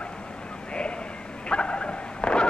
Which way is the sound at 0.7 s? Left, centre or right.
Left.